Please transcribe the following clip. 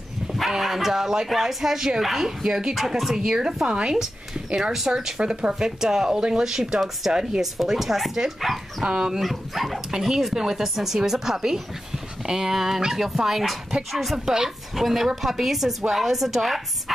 And likewise has Yogi. Yogi took us a year to find in our search for the perfect Old English Sheepdog stud. He is fully tested, and he has been with us since he was a puppy. And you'll find pictures of both when they were puppies as well as adults.